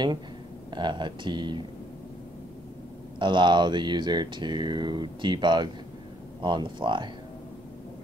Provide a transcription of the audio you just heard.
To allow the user to debug on the fly.